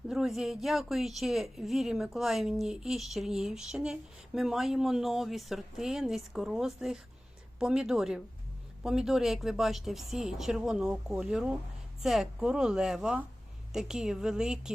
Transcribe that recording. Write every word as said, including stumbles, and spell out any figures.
Друзі, дякуючи Вірі Миколаївні із Чернігівщини, ми маємо нові сорти низькорослих помідорів. Помідори, як ви бачите, всі червоного кольору. Це королева, такі великі.